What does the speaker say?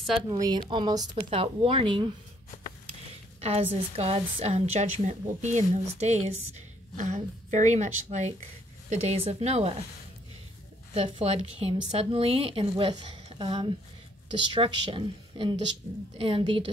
Suddenly and almost without warning, as is God's judgment will be in those days, very much like the days of Noah. The flood came suddenly and with destruction, and the